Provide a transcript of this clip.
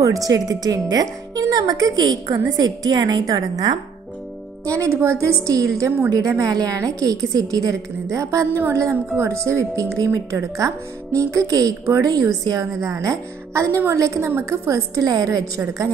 പൊടിച്ചെടുത്തിട്ടുണ്ട്. ഇനി നമുക്ക് കേക്ക് ഒന്ന് സെറ്റ് ചെയ്യാനായി തുടങ്ങാം. ഞാൻ ഇതുപോലത്തെ സ്റ്റീലിന്റെ മുടിയുടെ മേലെയാണ് കേക്ക് സെറ്റ് ചെയ്തെടുക്കുന്നത്. അപ്പോൾ അതിന് മുകളിൽ നമുക്ക് കുറച്ച് വിപ്പിംഗ് ക്രീം ഇട്ട് കൊടുക്കാം. നിങ്ങൾക്ക് കേക്ക് ബോർഡും യൂസ് ചെയ്യാവുന്നതാണ്. അതിന്റെ മുകളിലേക്ക് നമുക്ക് ഫസ്റ്റ് ലെയർ വെച്ച് കൊടുക്കാം.